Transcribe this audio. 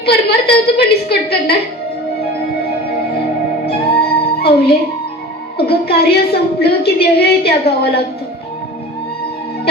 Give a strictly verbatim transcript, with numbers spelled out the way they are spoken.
परमार्थाचं पण इस्कट करणार. अवले, अगं, कार्य संपलं की देहही त्यागावा लागतो.